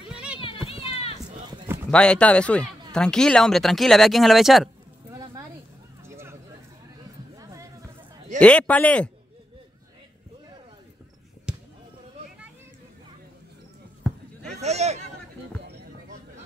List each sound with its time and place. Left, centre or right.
0.1 s run: centre
0.4 s run: left
1.9 s speech: centre
5.1 s a sound: centre
7.3 s a sound: centre
8.4 s speech: centre
11.5 s basketball bounce: centre
14.0 s basketball bounce: centre
14.5 s speech: right